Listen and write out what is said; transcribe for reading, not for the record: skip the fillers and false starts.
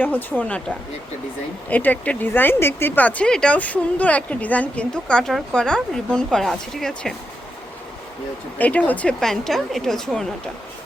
এটা হচ্ছে ওড়নাটা। একটা ডিজাইন। এটা একটা ডিজাইন দেখতেই পাচ্ছেন, এটাও সুন্দর একটা ডিজাইন কিন্তু, কাটার করা, রিবন করা আছে, ঠিক আছে। এটা হচ্ছে প্যান্টটা, এটা হচ্ছে ওড়নাটা।